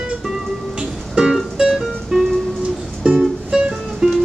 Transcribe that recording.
(no speech)